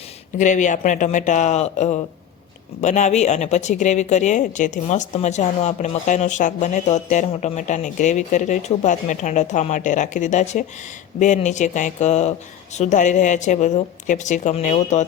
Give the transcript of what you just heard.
Gravy આપણે ટમેટાં બનાવી અને પછી ગ્રેવી કરીએ, જેથી મસ્ત મજાનું આપણે મકાઈનું શાક બને. તો અત્યારે હું ટમેટાની ગ્રેવી કરી રહી છું. ભાત મેં ઠંડા થવા માટે રાખી દીધા છે. બેન નીચે કંઈક સુધારી રહ્યા છે બધું, કેપ્સિકમને એવું. તો.